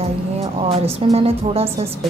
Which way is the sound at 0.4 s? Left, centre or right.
Right.